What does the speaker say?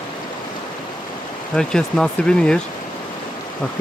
Herkes nasibini yer. Bak.